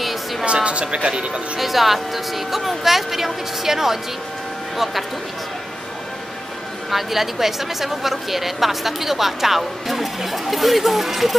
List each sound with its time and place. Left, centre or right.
0.0 s a sound: centre
0.7 s speech: right
1.6 s speech: centre
6.9 s speech: centre